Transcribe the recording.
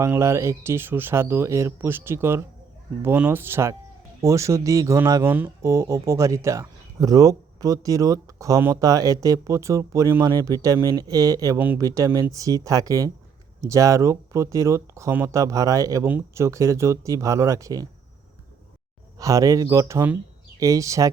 বাংলার একটি সুস্বাদু এর পুষ্টিকর বনজ শাক। ঔষধি গুণাগুণ ও উপকারিতা। রোগ প্রতিরোধ ক্ষমতা: এতে প্রচুর পরিমাণে ভিটামিন এ এবং ভিটামিন সি থাকে, যা রোগ প্রতিরোধ ক্ষমতা বাড়ায় এবং চোখের জ্যোতি ভালো রাখে। হাড়ের গঠন: এই শাক।